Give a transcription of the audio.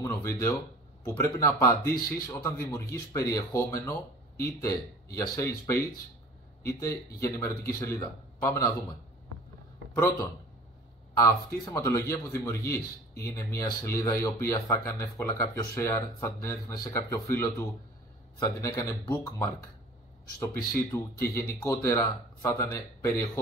Βίντεο που πρέπει να απαντήσεις όταν δημιουργείς περιεχόμενο είτε για sales page είτε για ενημερωτική σελίδα. Πάμε να δούμε. Πρώτον, αυτή η θεματολογία που δημιουργείς είναι μια σελίδα η οποία θα έκανε εύκολα κάποιο share, θα την έδειχνε σε κάποιο φίλο του, θα την έκανε bookmark στο PC του και γενικότερα θα ήταν περιεχόμενο.